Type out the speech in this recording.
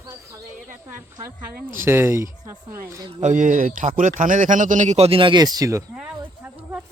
খাবে, এরা তো আর খড় খাবে না। সেই সবসময় ওই ঠাকুরের থানের এখানে তো নাকি কদিন আগে এসেছিল। হ্যাঁ, ওই ঠাকুর ঘর।